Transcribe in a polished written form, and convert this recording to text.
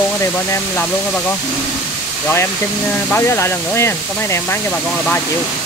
Thì bên em làm luôn nha bà con. Rồi em xin báo giá lại lần nữa nha. Cái máy này em bán cho bà con là 3 triệu.